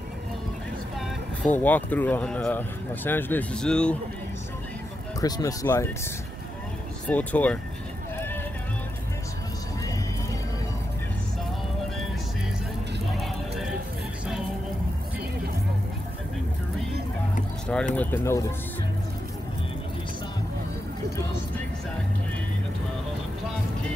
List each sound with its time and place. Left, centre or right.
1.4 s speech: centre
5.2 s speech: centre
7.1 s speech: centre
17.6 s speech: centre